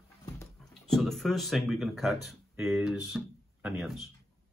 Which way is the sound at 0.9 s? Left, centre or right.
Centre.